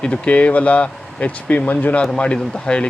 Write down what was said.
ಇದು ಕೇವಲ HP Manjunath ಮಾಡಿದಂತಹ ಹೇಳಿಕೆ.